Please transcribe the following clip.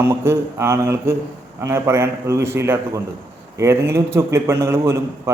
നമുക്ക് ആണുങ്ങൾക്ക് അങ്ങനെ പറയാൻ ഒരു വിഷയമില്ലാത്തത് കൊണ്ട് ഏതെങ്കിലും ഒരു ചുക്ലി പെണ്ണുങ്ങൾ പോലും.